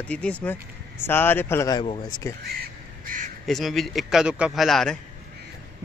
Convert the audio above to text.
आती थी इसमें सारे फल गायब हो गए इसके। इसमें भी इक्का दुक्का फल आ रहे हैं।